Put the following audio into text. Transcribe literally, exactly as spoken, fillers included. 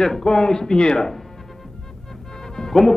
Gercon Espinheira. Como